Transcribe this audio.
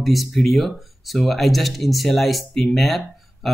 This video. So I just initialize the map.